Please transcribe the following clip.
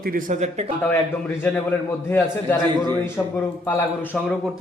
30,000 টাকা। তাও একদম রিজনেবলের মধ্যে আছে। যারা গরু এইসব গরু পালা গরু সংগ্রহ করতে।